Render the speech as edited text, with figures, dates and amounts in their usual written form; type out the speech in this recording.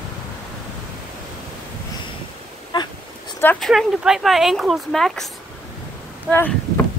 Stop trying to bite my ankles, Max.